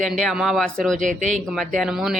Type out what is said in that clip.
అండి అమావాస్య రోజు అయితే ఇంక మధ్యాహ్నము.